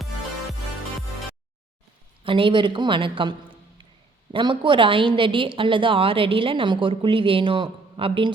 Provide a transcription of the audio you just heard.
அனைவருக்கும் வணக்கம். நமக்கு ஒரு 5 அடி அல்லது 6 அடியில் நமக்கு ஒரு குழி வேணும் அப்படின்னு.